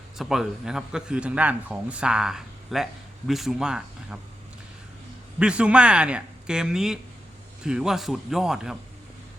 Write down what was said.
สเปอร์นะครับก็คือทางด้านของซาและบิซูมานะครับ บิซูมาเนี่ยเกมนี้ ถือว่าสุดยอดครับ